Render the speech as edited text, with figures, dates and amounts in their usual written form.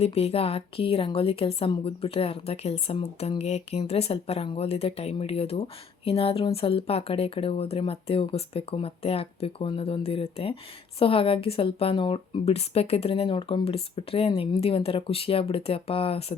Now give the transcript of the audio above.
ಬೇಗ ಹಾಕಿ ರಂಗೋಲಿ ಕೆಲಸ ಮುಗಿದ್ಬಿಟ್ರೆ ಅರ್ಧ ಕೆಲಸ ಮುಗ್ದಂಗೆ. ಯಾಕೆಂದರೆ ಸ್ವಲ್ಪ ರಂಗೋಲಿದೆ ಟೈಮ್ ಹಿಡಿಯೋದು. ಏನಾದರೂ ಒಂದು ಸ್ವಲ್ಪ ಆ ಕಡೆ ಈ ಕಡೆ ಹೋದರೆ ಮತ್ತೆ ಹೋಗಿಸ್ಬೇಕು, ಮತ್ತೆ ಹಾಕಬೇಕು ಅನ್ನೋದೊಂದಿರುತ್ತೆ. ಸೊ ಹಾಗಾಗಿ ಸ್ವಲ್ಪ ಬಿಡಿಸ್ಬೇಕಿದ್ರೇ ನೋಡ್ಕೊಂಡು ಬಿಡಿಸ್ಬಿಟ್ರೆ ನೆಮ್ಮದಿ, ಒಂಥರ ಖುಷಿಯಾಗ್ಬಿಡುತ್ತೆ, ಅಪ್ಪ.